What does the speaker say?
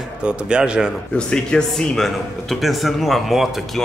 Tô viajando. Eu sei que assim, mano, eu tô pensando numa moto aqui, uma